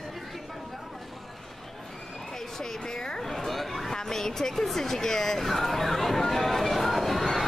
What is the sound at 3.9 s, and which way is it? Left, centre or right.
Speech, centre.